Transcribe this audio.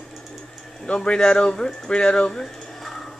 I'm gonna bring that over. Bring that over.